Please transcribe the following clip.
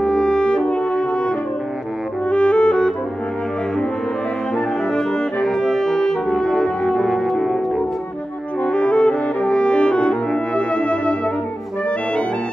(no speech)